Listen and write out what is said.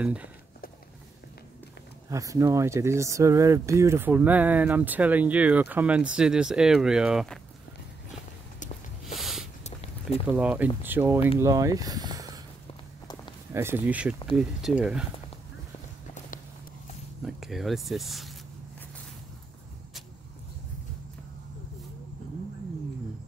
I have no idea. This is so very beautiful, man. I'm telling you, come and see this area. People are enjoying life. I said you should be too. Okay, what is this?